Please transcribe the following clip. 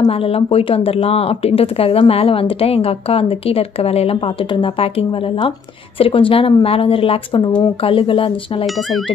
மேலெல்லாம் போயிட்டு வந்துடலாம் அப்படின்றதுக்காக தான் மேலே வந்துட்டேன். எங்கள் அக்கா அந்த கீழே இருக்க வேலையெல்லாம் பார்த்துட்டு இருந்தா, பேக்கிங் வேலையெல்லாம். சரி கொஞ்ச நேரம் நம்ம மேலே வந்து ரிலாக்ஸ் பண்ணுவோம், கழுகெல்லாம் இருந்துச்சுன்னா லைட்டாக சைட்.